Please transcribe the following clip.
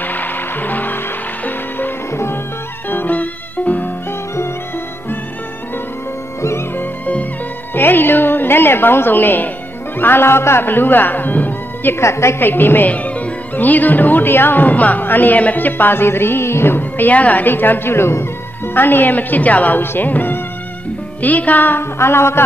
အဲဒီလိုလက်နဲ့ပေါင်းစုံနဲ့အာလောကဘလူးကပြစ်ခတ်တိုက်ခိုက်ပြီးမဲ့ညီသူတူတယောက်မှအန္တရာယ်မဖြစ်ပါစေသတည်းလို့ဘုရားကအဋိဌံပြုလို့အန္တရာယ်မဖြစ်ကြပါဘူးရှင်။ဒီအခါအာလဝက